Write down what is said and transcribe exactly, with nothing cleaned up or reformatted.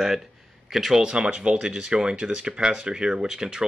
That controls how much voltage is going to this capacitor here, which controls